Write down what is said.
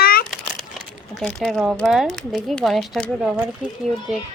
এটা একটা রবার, দেখি গণেশ ঠাকুর রবার কি কিউট দেখতে।